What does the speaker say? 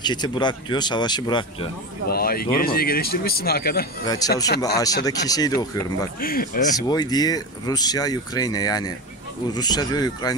Hareketi bırak diyor, savaşı bırak diyor. Doğru mu? Vay, İngilizceyi geliştirmişsin Hakan'a. Ben çalışıyorum. Ben aşağıdaki şeyi de okuyorum bak. Svoy diye Rusya, Ukrayna yani. Rusya diyor, Ukrayna.